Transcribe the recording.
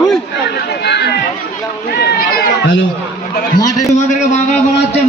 Hello, মাঠে তোমাদেরকে বারবার বলা হচ্ছে।